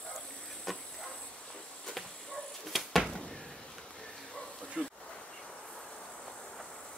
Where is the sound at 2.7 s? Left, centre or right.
Centre.